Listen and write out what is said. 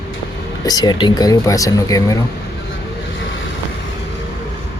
Setting કર્યું પાછળનો કેમેરો.